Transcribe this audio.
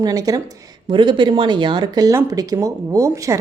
நினைக்கிறேன். முருகப்பெருமானை யாருக்கெல்லாம் பிடிக்குமோ ஓம்.